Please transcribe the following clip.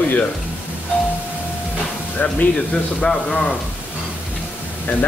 Yeah. That meat is just about gone. And